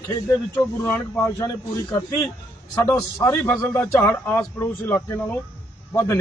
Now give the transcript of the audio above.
کھیت دے وچوں گرو نانک پاتشاہ نے پوری کرتی۔ ساڈا ساری فصل دا جھاڑ آس پڑوس علاقے نالوں ودھ۔